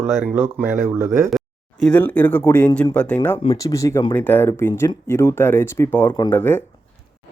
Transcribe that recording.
900 கிலோவுக்கு மேலே உள்ளது. இதில் இருக்கக்கூடிய இன்ஜின் பார்த்தீங்கன்னா மிட்சுபிஷி கம்பெனி தயாரிப்பு engine, 26 HP power கொண்டது.